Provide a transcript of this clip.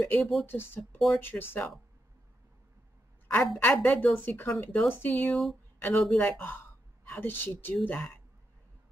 Able to support yourself. I bet they'll see you and they'll be like, oh, how did she do that?